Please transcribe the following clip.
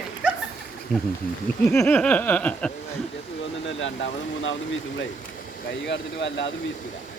വലിയ സുഖമൊന്നുണ്ടല്ലോ. രണ്ടാമതും മൂന്നാമതും വീസുമ്പളേ കൈ കടന്നിട്ട് വല്ലാതെ വീസൂല.